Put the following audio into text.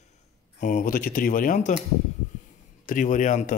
Вот эти три варианта. Три варианта.